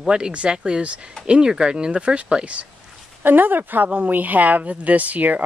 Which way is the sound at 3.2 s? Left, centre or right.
Right.